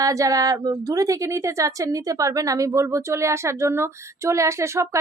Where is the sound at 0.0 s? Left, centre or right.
Right.